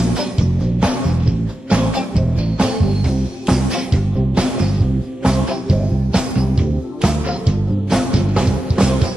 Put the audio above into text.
(no speech)